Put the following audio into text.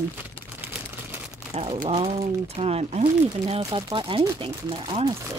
A long time. I don't even know if I bought anything from there, honestly.